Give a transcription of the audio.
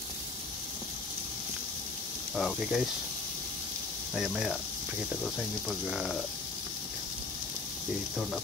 Okay guys, maya maya pakita ko sa inyo pag i-turn up.